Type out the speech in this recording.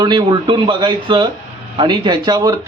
उलटून बघायचं आणि त्याच्यावर.